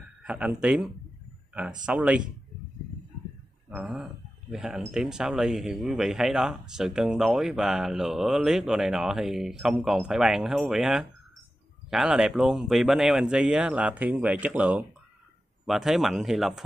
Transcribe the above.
Thạch anh tím 6 ly. Đó, vì thạch anh tím 6 ly thì quý vị thấy đó, sự cân đối và lửa liếc đồ này nọ thì không còn phải bàn ha quý vị ha. Khá là đẹp luôn. Vì bên LG á, là thiên về chất lượng và thế mạnh thì là.